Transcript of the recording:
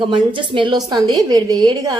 మంచి స్మెల్ వస్తుంది వేడి వేడిగా.